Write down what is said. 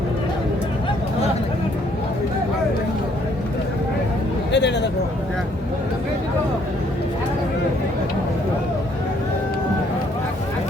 দেখো।